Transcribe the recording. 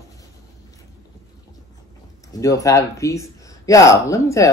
Doing 5 a piece. Y'all, let me tell you.